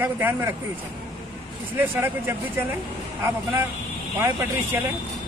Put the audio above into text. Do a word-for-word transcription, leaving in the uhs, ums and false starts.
को ध्यान में रखते हुए चलें। इसलिए सड़क पर जब भी चलें आप अपना बाएं पटरी से चलें।